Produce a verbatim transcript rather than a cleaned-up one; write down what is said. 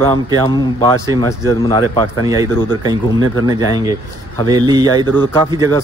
कि हम बादशाही मस्जिद, मीनार पाकिस्तानी या इधर उधर कहीं घूमने फिरने जाएंगे, हवेली या इधर उधर काफ़ी जगह।